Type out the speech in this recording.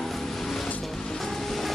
(no speech)